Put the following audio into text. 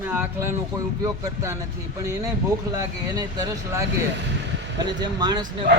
આખલાનો કોઈ ઉપયોગ કરતા નથી, પણ એને ભૂખ લાગે, એને તરસ લાગે, અને જેમ માણસને.